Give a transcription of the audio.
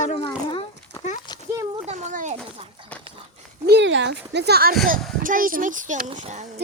Gelin burada mola vereceğiz arkadaşlar. Biraz. Mesela arka çay içmek istiyormuş yani.